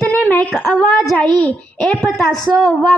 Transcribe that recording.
इतने में एक आवाज आई, ए पतासो, वा।